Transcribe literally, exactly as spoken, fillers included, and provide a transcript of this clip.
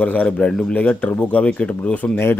सारे brand new मिलेगा। Turbo का भी किट दोस्तों नए।